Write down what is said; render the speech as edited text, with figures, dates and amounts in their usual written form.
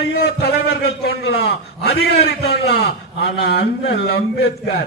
தலைவர்கள் தோன்றலாம், அதிகாரி தோன்றலாம், ஆனா அண்ணல் அம்பேத்கர்.